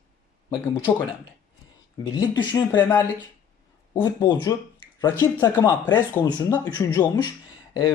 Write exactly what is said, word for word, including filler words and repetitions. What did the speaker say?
Bakın bu çok önemli. Bir lig düşünün, Premier Lig. Bu futbolcu rakip takıma pres konusunda üçüncü olmuş. E,